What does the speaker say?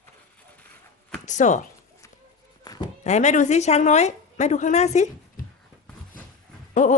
Så ไหนแม่ดูสิช้างน้อยแม่ดูข้างหน้าสิ โอ้โอ้。